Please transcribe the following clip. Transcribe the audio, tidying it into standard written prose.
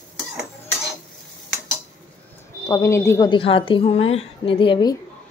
तो अभी निधि को दिखाती हूँ मैं। निधि अभी।